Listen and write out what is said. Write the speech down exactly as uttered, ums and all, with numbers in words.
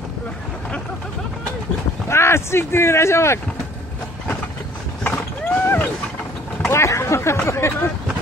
Ah siktir viraja bak. Vay.